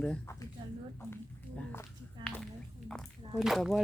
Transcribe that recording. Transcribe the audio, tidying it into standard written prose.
เด้อ จุดจอดรถของผู้พิการและคนชรา คนก็บ่